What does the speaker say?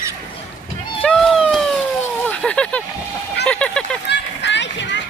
จู้